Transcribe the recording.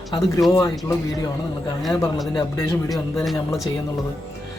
അത് ഗ്രോ ആയിട്ടുള്ള വീഡിയോ ആണ് നിങ്ങൾ കാണുന്നത്. ഞാൻ പറഞ്ഞത് അതിന്റെ അപ്ഡേഷൻ വീഡിയോ എന്തായാലും നമ്മൾ ചെയ്യുന്നുള്ളത്.